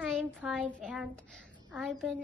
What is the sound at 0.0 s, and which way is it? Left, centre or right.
Child singing, centre.